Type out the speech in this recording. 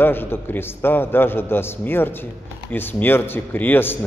Даже до креста, даже до смерти и смерти крестной.